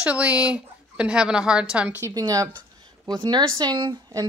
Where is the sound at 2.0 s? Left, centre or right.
Right.